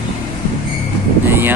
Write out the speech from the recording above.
هنايا.